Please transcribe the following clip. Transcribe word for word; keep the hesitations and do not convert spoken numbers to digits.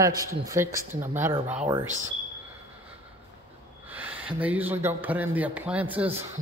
Patched and fixed in a matter of hours. And they usually don't put in the appliances.